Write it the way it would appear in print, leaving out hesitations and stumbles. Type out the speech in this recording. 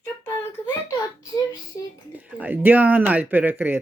Щоб перекрити оці всі клітини. Діагональ перекрити.